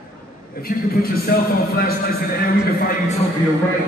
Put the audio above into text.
If you could put your cell phone flashlights in the air, we can find utopia right.